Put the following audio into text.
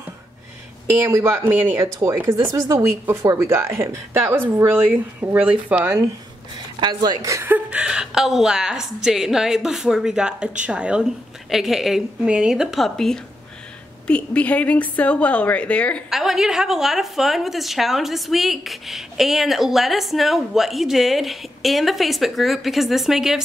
And we bought Manny a toy because this was the week before we got him. That was really, really fun as like a last date night before we got a child, aka Manny the puppy. Behaving so well right there. I want you to have a lot of fun with this challenge this week and let us know what you did in the Facebook group because this may give